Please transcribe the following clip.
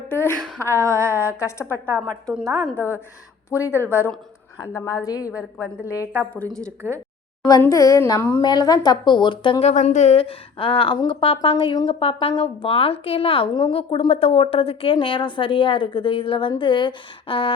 கஷ்டப்பட்டால் மட்டும்தான் அந்த புரிதல் வரும். அந்த மாதிரி இவருக்கு வந்து லேட்டாக புரிஞ்சிருக்கு. வந்து நம்ம மேலே தான் தப்பு. ஒருத்தங்க வந்து அவங்க பார்ப்பாங்க, இவங்க பார்ப்பாங்க. வாழ்க்கையில் அவங்கவுங்க குடும்பத்தை ஓட்டுறதுக்கே நேரம் சரியாக இருக்குது. இதில் வந்து.